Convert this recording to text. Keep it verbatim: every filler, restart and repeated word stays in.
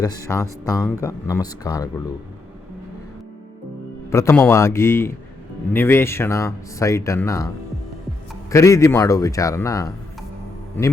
ಸಾಷ್ಟಾಂಗ ನಮಸ್ಕಾರಗಳು. ಪ್ರಥಮವಾಗಿ ನಿವೇಶನ ಸೈಟನ್ನು ಖರೀದಿ ಮಾಡೋ ವಿಚಾರನ ನಿಮ್ಮ.